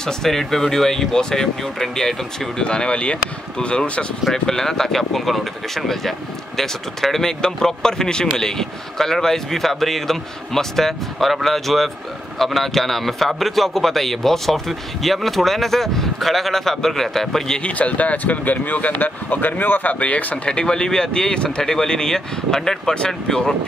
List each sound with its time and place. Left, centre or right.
0.0 s speech: centre; by 4.1 s left
4.3 s speech: centre
17.6 s speech: left
20.4 s speech: centre